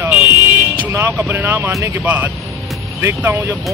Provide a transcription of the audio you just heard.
चुनाव का परिणाम आने के बाद देखता हूँ जब।